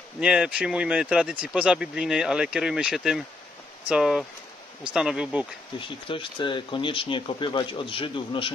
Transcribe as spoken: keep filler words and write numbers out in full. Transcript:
Nie przyjmujmy tradycji pozabiblijnej, ale kierujmy się tym, co ustanowił Bóg. Jeśli ktoś chce koniecznie kopiować od Żydów noszenie